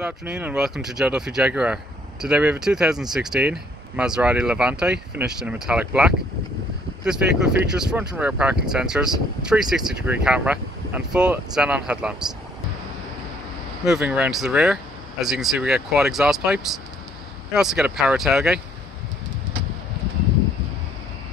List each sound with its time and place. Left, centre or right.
0.0 s speech: centre
7.4 s speech: centre
13.8 s speech: centre